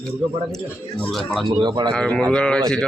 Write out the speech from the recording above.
আর মুরগা লড়াই ছিল।